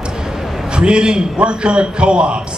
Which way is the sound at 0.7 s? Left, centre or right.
Right.